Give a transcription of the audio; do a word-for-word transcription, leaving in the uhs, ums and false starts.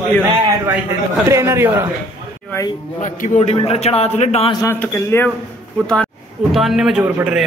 Trainer ही हो रहा भाई। बाकी बॉडी बिल्डर चढ़ा तो ले, डांस वांस तो कर लिए, उतार उतारने में जोर पड़ रहे हैं।